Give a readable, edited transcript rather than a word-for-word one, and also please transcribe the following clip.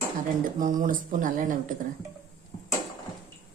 நான் 2-3 ஸ்பூன் நல்லெண்ணெய் விட்டுக்கிறேன்.